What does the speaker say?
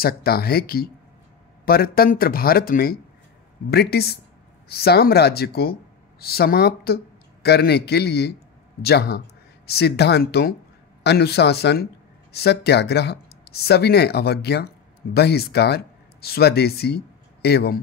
सकता है कि परतंत्र भारत में ब्रिटिश साम्राज्य को समाप्त करने के लिए जहां सिद्धांतों, अनुशासन, सत्याग्रह, सविनय अवज्ञा, बहिष्कार, स्वदेशी एवं।